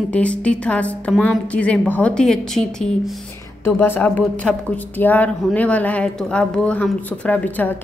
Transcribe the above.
Tasty था, तमाम चीज़ें बहुत ही अच्छी थी। तो बस अब सब कुछ तैयार होने वाला है। तो अब हम सुफ़रा बिछा के।